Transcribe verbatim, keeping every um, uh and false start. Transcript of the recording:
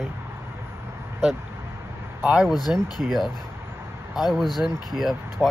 But I was in Kiev. I was in Kiev twice.